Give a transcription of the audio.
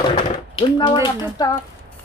은 나와라 뚝딱.